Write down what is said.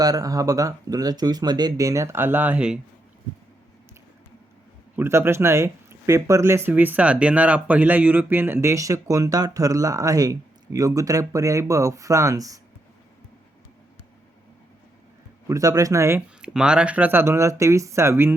हा बघा 2024मध्ये देण्यात आला आहे. पुढचा प्रश्न आहे, पेपरलेस व्हिसा देणारा पहिला युरोपियन देश कोणता ठरला आहे? योग्य उत्तर आहे पर्याय ब, फ्रान्स. पुढचा प्रश्न आहे, महाराष्ट्राचा 2023चा.